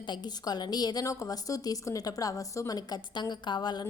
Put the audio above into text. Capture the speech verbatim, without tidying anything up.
తగ్గించుకోవాలండి. ఏదైనా ఒక వస్తువు తీసుకునేటప్పుడు ఆ వస్తువు మనకి ఖచ్చితంగా కావాలని.